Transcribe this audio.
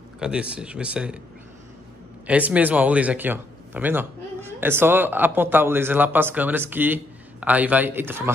Cadê esse? Deixa eu ver se é... É esse mesmo, ó, o laser aqui, ó. Tá vendo, ó? É só apontar o laser lá pras câmeras que aí vai... Eita, foi mal.